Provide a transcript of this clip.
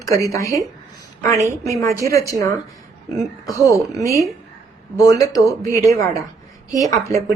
करीत आहे आणि मी माझी रचना हो मी बोलतो भिडेवाडा ही आपल्या पुढे.